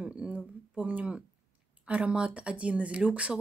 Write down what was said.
Помним аромат один из люксовых.